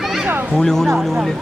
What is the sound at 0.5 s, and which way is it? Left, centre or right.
Speech, centre.